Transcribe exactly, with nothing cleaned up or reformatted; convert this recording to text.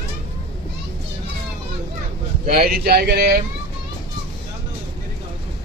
चाय जी चाय करें।